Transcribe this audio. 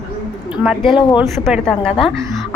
మధ్యలో హోల్స్ పెడతాం కదా.